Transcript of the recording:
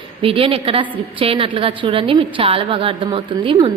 వీడియోని ఎక్కడా స్కిప్ చేయనట్లుగా చూడండి, మీకు చాలా బాగా అర్థమవుతుంది.